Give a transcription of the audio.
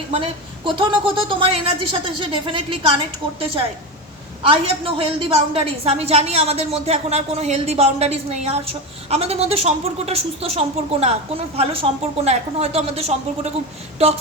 মানে কোথাও না কোথাও তোমার এনার্জির সাথে সে ডেফিনেটলি কানেক্ট করতে চায়। I have no healthy boundaries. আমি জানি আমাদের মধ্যে এখন আর কোনো হেলদি বাউন্ডারিজ নেই, আর আমাদের মধ্যে সম্পর্কটা সুস্থ সম্পর্ক না, কোনো ভালো সম্পর্ক না। এখন হয়তো আমাদের সম্পর্কটা খুব টক্সিক।